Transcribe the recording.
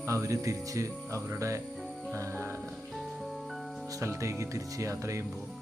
അവർ തിരിച്ച് അവരുടെ സ്ഥലത്തേക്ക് തിരിച്ച് യാത്ര ചെയ്യുമ്പോൾ.